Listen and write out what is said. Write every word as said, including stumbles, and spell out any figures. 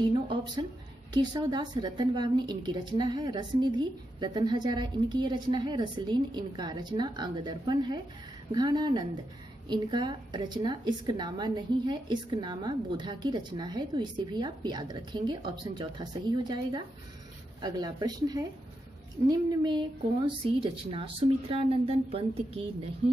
तीनों ऑप्शन। केशवदास रतन बावनी इनकी रचना है, रसनिधि रतन हजारा इनकी ये रचना है, रसलीन इनका रचना अंगदर्पण है, घनानंद इनका रचना इश्कनामा नहीं है, इश्कनामा बोधा की रचना है, तो इसे भी आप याद रखेंगे। ऑप्शन चौथा सही हो जाएगा। अगला प्रश्न है, निम्न में कौन सी रचना सुमित्रा नंदन पंत की नहीं?